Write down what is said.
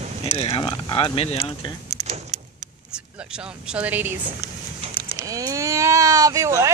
Yeah, I admit it. I don't care. Look, show them. Show the ladies. Yeah, be